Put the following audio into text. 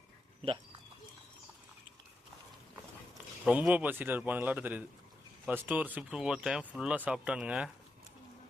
இந்தா. ரொம்ப பசியில் இருப்பானுங்களாட்டு தெரியுது. ஃபஸ்ட்டு ஒரு ஷிஃப்ட் போட்ட டைம் ஃபுல்லாக சாப்பிட்டானுங்க.